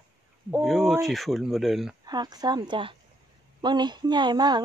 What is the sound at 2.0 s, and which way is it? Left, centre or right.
A woman's voice, centre.